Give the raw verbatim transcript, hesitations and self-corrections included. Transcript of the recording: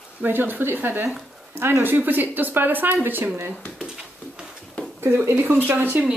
Where do you want to put it, Feddy? I know, should we put it just by the side of the chimney? Because if he comes down the chimney,